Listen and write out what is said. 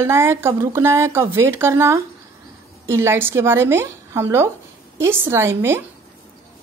चलना है, कब रुकना है, कब वेट करना, इन लाइट्स के बारे में हम लोग इस राइम में।